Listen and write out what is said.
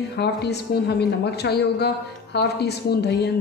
half tea spoon हमें नमक चाहिए होगा, हाफ टी स्पून